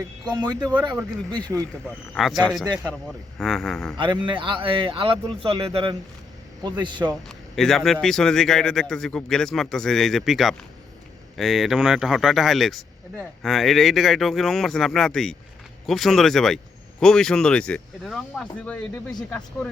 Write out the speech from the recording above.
কম হইতে পারে, আবার কিছু বেশি হইতে পারে। গাড়ি দেখার পরে। হ্যাঁ হ্যাঁ হ্যাঁ। আর এমনি আলাতুল চলে ধরেন 2500। এই যে আপনার পিছনে যে গাড়িটা দেখতেছি খুব গ্যালেজ মারতেছে, এই যে পিক আপ, এই এটা মনে হয় একটা টয়োটা হাইলাক্স। এটা। হ্যাঁ, এইটা গাড়িটাও কি রং মারছেন আপনার হাতেই? খুব সুন্দর হয়েছে ভাই, খুবই সুন্দর হয়েছে। এটা রং মারছি ভাই, এটা বেশি কাজ করে।